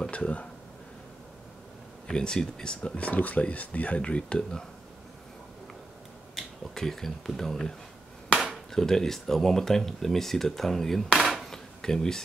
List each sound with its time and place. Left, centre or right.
0.1 s speech: left
2.0 s speech: centre
6.3 s speech: centre
8.7 s speech: centre
11.1 s dishes: centre